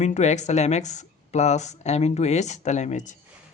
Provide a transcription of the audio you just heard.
Into x, তাহলে M x plus M into h, তাহলে M H.